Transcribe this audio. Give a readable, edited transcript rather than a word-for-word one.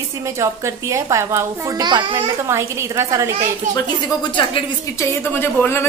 इसी में जॉब करती है फूड डिपार्टमेंट में, तो माही के लिए इतना सारा लेकर आई। पर किसी को कुछ चॉकलेट बिस्किट चाहिए तो मुझे बोलना, मैं।